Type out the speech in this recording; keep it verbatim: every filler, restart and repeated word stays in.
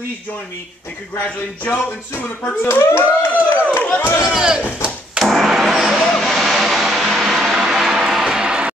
Please join me in congratulating Joe and Sue on the purchase of the.